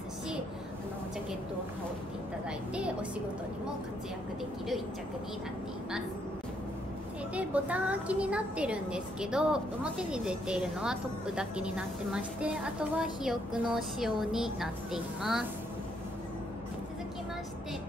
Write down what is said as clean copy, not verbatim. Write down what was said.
し、ジャケットを羽織っていただいてお仕事にも活躍できる一着になっています。でボタン開きになってるんですけど、表に出ているのはトップだけになってまして、あとは比翼の仕様になっています。続きまして